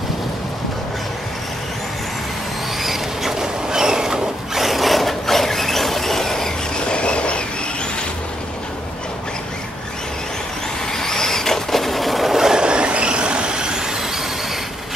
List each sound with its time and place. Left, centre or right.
2.8 s vehicle: centre
3.3 s vehicle: right
4.6 s a sound: centre
6.9 s a sound: left
11.0 s vehicle: centre
12.5 s vehicle: right